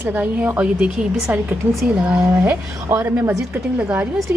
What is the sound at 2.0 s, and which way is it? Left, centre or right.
Speech, right.